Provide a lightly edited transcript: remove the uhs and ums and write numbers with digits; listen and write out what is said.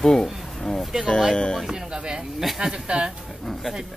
이래가 와이프 보여주는가 봐. 가족들.